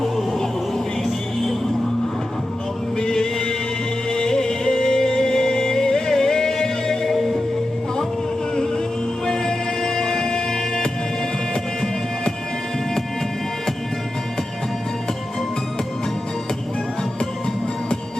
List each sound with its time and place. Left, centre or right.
3.0 s music: left
8.5 s music: left